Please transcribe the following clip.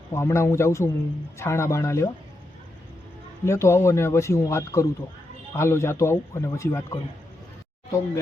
તો હમણાં હું જાઉં છું છાણા બાણા લેવા, લેતો આવું અને પછી હું વાત કરું. તો હાલો, જાતો આવું અને પછી વાત કરું. તો.